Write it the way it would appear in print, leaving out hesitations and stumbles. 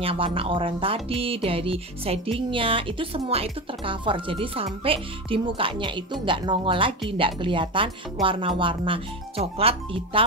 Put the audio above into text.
Warna oranye tadi, dari shadingnya, itu semua itu tercover. Jadi sampai di mukanya itu nggak nongol lagi, nggak kelihatan warna-warna coklat, hitam.